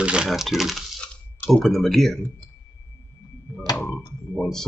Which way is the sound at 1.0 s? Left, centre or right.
Centre.